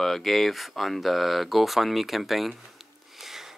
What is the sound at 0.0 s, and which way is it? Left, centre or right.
Speech, centre.